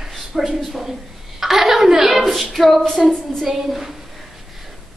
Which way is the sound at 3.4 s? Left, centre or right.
Centre.